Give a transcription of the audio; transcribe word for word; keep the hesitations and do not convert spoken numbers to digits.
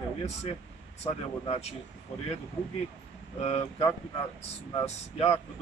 U jesen, sad evo, znači, po redu drugi, kako su nas jako